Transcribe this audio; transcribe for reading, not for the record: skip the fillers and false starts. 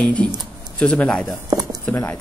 一题，就这边来的，这边来的。